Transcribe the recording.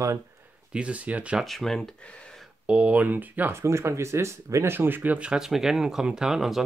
Dieses hier, Judgment. Und ja, ich bin gespannt, wie es ist. Wenn ihr schon gespielt habt, schreibt es mir gerne in den Kommentaren. Ansonsten